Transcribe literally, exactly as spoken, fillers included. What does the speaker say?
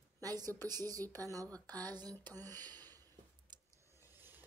Mas eu preciso ir pra nova casa, então.